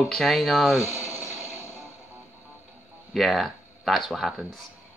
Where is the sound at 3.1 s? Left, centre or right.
Centre.